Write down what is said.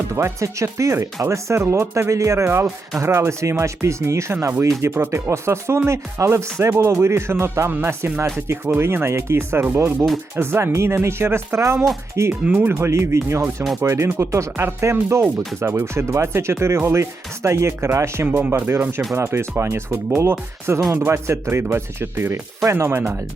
24, але Серлот та Вільяреал грали свій матч пізніше на виїзді проти Осасуни, але все було вирішено там на 17-й хвилині, на якій Серлот був замінений через травму, і 0 голів від нього в цьому поєдинку. Тож Артем Довбик, забивши 24 голи, стає кращим бомбардиром чемпіонату Іспанії з футболу сезону 23-24. Феноменально.